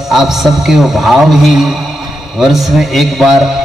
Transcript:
आप सबके वो भाव ही वर्ष में एक बार।